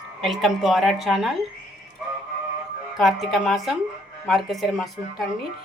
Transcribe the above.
Welcome to RR channel. Karthika మాసం, మార్గశిర మాసం అంటారండి.